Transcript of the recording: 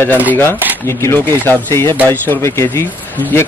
चांदी का ये किलो के हिसाब से ही है, 2200 रुपये केजी। ये।